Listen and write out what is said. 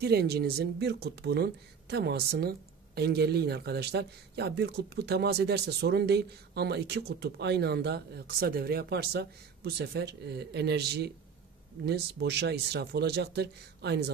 Direncinizin bir kutbunun temasını engelleyin arkadaşlar. Ya bir kutbu temas ederse sorun değil ama iki kutup aynı anda kısa devre yaparsa bu sefer enerjiniz boşa israf olacaktır. Aynı zamanda